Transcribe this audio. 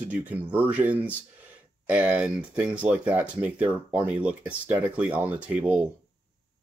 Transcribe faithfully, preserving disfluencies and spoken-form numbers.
To do conversions and things like that to make their army look aesthetically on the table.